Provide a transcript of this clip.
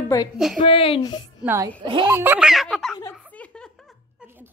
Herbert Burns Night. Hey, I cannot see.